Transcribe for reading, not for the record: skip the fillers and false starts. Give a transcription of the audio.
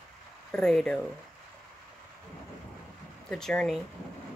Redo. The journey.